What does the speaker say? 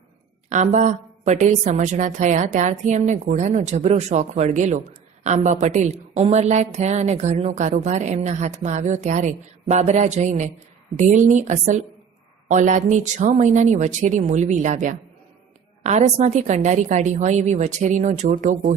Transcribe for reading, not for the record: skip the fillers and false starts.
આંબા પટેલ સમજણા થયા ત્યારથી એમને ઘોડાનો જબરો શોખ વળગેલો. આંબા પટેલ ઉંમરલાયક થયા અને ઘરનો કારોબાર એમના હાથમાં આવ્યો ત્યારે બાબરા જઈને ઢેલની અસલ ઓલાદની 6 મહિનાની વછેરી મૂલવી લાવ્યા. આરસમાંથી કંડારી કાઢી હોય એવી વછેરીનો જોટો.